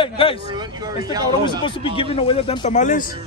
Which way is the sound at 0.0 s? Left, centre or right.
Centre.